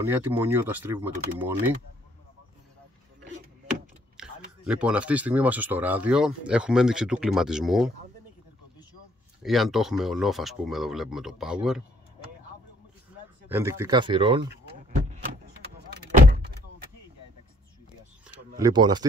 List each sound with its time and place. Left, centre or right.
0.0 s speech: centre
4.2 s speech: centre
9.4 s speech: centre
13.5 s speech: centre
14.5 s power windows: right
15.9 s vehicle: right
18.6 s speech: centre